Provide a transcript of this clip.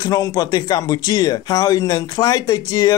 ក្នុងប្រទេសកម្ពុជា ហើយនឹងក្លាយទៅជា